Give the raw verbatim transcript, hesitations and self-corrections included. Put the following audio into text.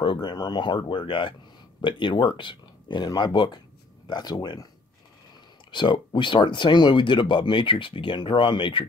Programmer, I'm a hardware guy, but it works. And in my book, that's a win. So we start the same way we did above: matrix begin draw, matrix.